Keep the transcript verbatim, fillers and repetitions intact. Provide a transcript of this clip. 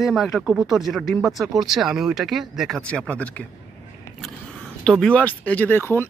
Same একটা কবুতর যেটা ডিম বাচ্চা করছে, আমি ওইটাকে দেখাচ্ছি আপনাদেরকে। তো ভিউয়ার্স, এই যে দেখুন।